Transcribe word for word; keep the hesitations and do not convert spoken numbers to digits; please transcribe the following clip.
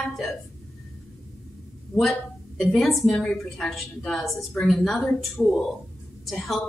What advanced memory protection does is bring another tool to help.